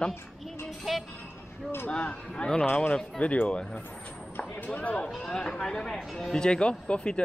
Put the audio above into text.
He will take you. No, I want a video. DJ, go feed.